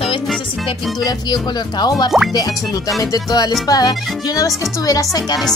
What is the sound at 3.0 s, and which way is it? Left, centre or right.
Speech, left.